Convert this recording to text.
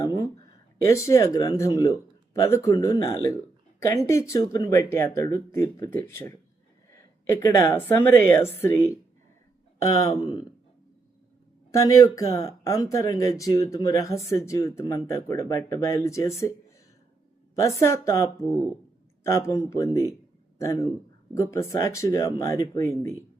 యెషయా గ్రంథంలో 11:4, కంటి చూపును బట్టి అతడు తీర్పు తీర్చాడు. ఇక్కడ సమరయ స్త్రీ తన యొక్క అంతరంగ జీవితము, రహస్య జీవితం అంతా కూడా బట్టబయలు చేసి పశ్చాత్తాపం పొంది తను గొప్ప సాక్షిగా మారిపోయింది.